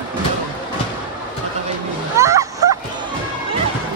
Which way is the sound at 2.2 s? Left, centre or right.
Centre.